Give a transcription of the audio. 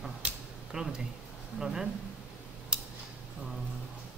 그러면 돼. 그러면.